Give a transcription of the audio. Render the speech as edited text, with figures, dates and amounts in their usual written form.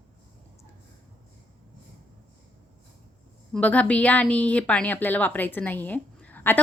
बघा, बिया आणि हे पाणी आपल्याला वापरायचं नाही आहे. आता.